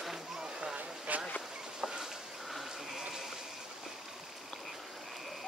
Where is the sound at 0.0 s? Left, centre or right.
Centre.